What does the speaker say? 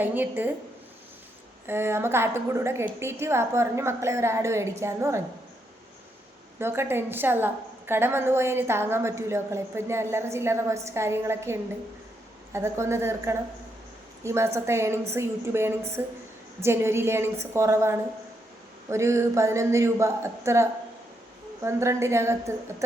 കഴിഞ്ഞിട്ട് നമുക്ക് ആട്ടുംകൂടെ കെട്ടിയിട്ട് വാപ്പ പറഞ്ഞു മക്കളെ ഒരാട് മേടിക്കാമെന്ന് പറഞ്ഞു. നോക്കട്ടെ ഇൻഷാ അല്ലാ. കടം വന്നു പോയാൽ ഇനി താങ്ങാൻ പറ്റൂല മക്കളെ. പിന്നെ അല്ലറ ചില്ലറ കുറച്ച് കാര്യങ്ങളൊക്കെ ഉണ്ട്, അതൊക്കെ ഒന്ന് തീർക്കണം. ഈ മാസത്തെ earnings, YouTube earnings, ജനുവരിയിലെ ഏണിങ്സ് കുറവാണ്. ഒരു 11 രൂപ അത്ര, 12-നകത്ത് അത്ര.